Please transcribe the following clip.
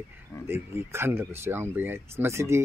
ꯑꯗꯒꯤ ꯈꯟꯗꯕꯁꯨ ꯌꯥꯎꯔꯝꯕ ꯌꯥꯏ꯫ ꯃꯁꯤꯗꯤ꯫